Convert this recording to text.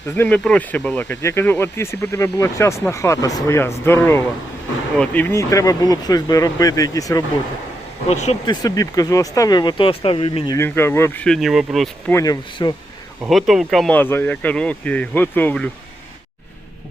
З ними проще балакати. Я кажу, от якщо б у тебе була частна хата своя, здорова, от, і в ній треба було б щось би робити, якісь роботи. От що б ти собі б, кажу, оставив, ото оставив мені. Він каже, вообще не вопрос, поняв, все, готов КамАЗа. Я кажу, окей, готовлю.